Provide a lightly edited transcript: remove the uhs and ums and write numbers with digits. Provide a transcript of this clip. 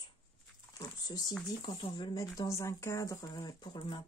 Bon, ceci dit, quand on veut le mettre dans un cadre pour le maintenir,